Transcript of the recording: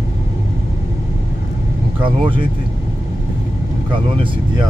Um calor, gente. Um calor nesse dia.